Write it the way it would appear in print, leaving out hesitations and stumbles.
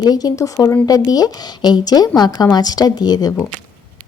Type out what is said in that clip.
কিন্তু ফোড়নটা দিয়ে এই যে মাখা মাছটা দিয়ে দেবো।